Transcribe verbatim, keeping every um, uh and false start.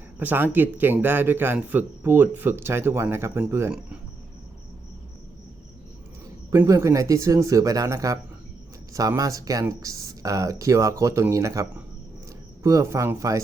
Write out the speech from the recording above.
ภาษาอังกฤษเก่งได้ด้วยการฝึกพูดฝึกใช้ทุกวันนะครับเพื่อนๆ เพื่อนๆคนไหนที่ซื้อหนังสือไปแล้วนะครับ สามารถสแกนเอ่อ Q R code ตรงนี้นะครับ เพื่อฟังไฟล์